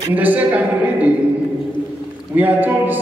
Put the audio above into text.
In the second reading, we are told.